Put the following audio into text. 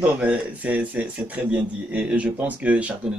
Non, mais c'est très bien dit. Et je pense que chacun de